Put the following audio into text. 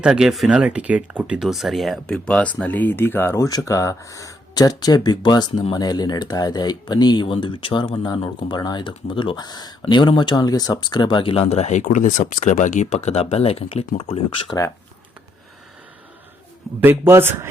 ಹಾಗೆ finale ticket ಕೊಟ್ಟಿದ್ದು ಸರಿಯೇ? ಬಿಗ್ ಬಾಸ್ನಲ್ಲಿ ಇದೀಗ ರೋಚಕ ಚರ್ಚೆ ಬಿಗ್ ಬಾಸ್ ಮನೆಯಲ್ಲಿ ನಡೀತಾ ಇದೆ. ಬನ್ನಿ, ಈ ಒಂದು ವಿಚಾರವನ್ನ ನೋಡ್ಕೊಂಬರೋಣ. ಇದಕ್ಕೆ ಮೊದಲು ನೀವು ನಮ್ಮ ಚಾನಲ್ಗೆ ಸಬ್ಸ್ಕ್ರೈಬ್ ಆಗಿಲ್ಲ ಅಂದ್ರೆ ಹೈಕೂಡಲೇ ಸಬ್ಸ್ಕ್ರೈಬ್ ಆಗಿ ಪಕ್ಕದ bell icon click ಮಾಡ್ಕೊಳ್ಳಿ ವೀಕ್ಷಕರೇ. Big boss.